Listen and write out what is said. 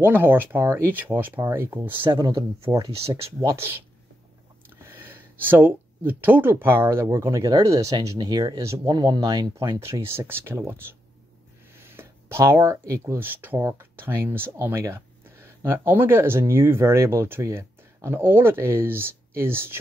1 horsepower, each horsepower equals 746 watts. So the total power that we're going to get out of this engine here is 119.36 kilowatts. Power equals torque times omega. Now, omega is a new variable to you, and all it is is